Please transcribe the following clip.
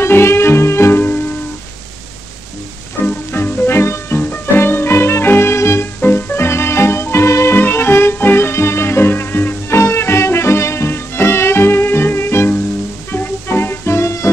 (no speech)